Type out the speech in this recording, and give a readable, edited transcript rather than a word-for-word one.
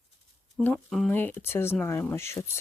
Ну, ми це знаємо, що це.